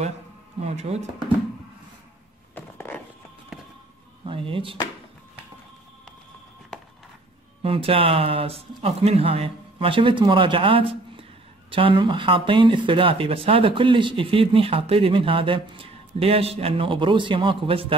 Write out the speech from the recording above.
موجود. هاي هيك ممتاز. اكو من هاي ما شفت مراجعات كانوا حاطين الثلاثي، بس هذا كلش يفيدني، حاطين لي من هذا. ليش؟ لأنه بروسيا ماكو بس.